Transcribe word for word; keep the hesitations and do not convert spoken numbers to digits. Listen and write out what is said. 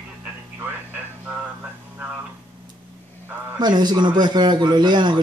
Bueno, dice que no puede esperar a que lo lean, a que